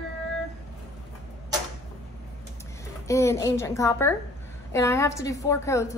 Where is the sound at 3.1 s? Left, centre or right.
Centre.